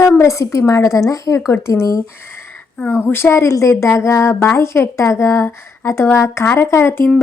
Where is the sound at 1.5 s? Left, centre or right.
Left.